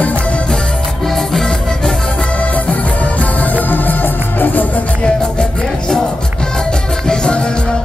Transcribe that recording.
Tanto te quiero que pienso y saber.